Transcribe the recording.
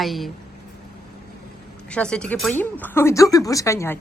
Її. Зараз я тільки поїм, уйду і будеш ганять.